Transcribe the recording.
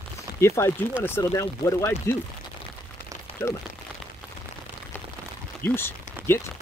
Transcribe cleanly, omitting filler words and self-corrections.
If I do want to settle down, what do I do? Gentlemen, you get